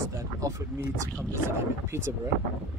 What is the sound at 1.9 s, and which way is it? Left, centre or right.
Speech, right.